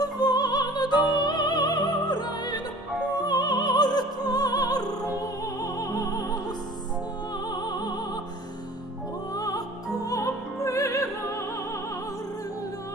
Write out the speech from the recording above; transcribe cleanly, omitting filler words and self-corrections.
Quand'ora in porta rossa a comperar.